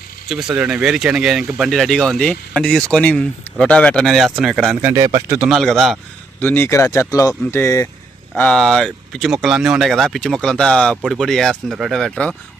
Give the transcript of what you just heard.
చూపిస్తా చూడండి, వేరుశనగ బండి రెడీగా ఉంది. బండి తీసుకొని రొటావేటర్ అనేది వేస్తున్నాం ఇక్కడ. ఎందుకంటే ఫస్ట్ దున్నాలి కదా, దున్ని ఇక్కడ చెట్లు అంటే పిచ్చి మొక్కలు అన్నీ ఉన్నాయి కదా, పిచ్చి మొక్కలంతా పొడి పొడి వేస్తుంది రొటావేటర్.